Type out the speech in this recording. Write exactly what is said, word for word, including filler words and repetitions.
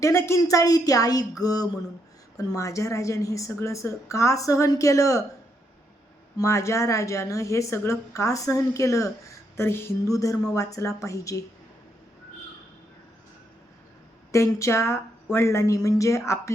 किंचाळी ती आई ग म्हणून. पण माझ्या राजाने हे सगळं स का सहन केलं? माझ्या राजानं हे सगळं का सहन केलं? तर हिंदू धर्म वाचला पाहिजे. त्यांच्या वडिलांनी म्हणजे आपल्या.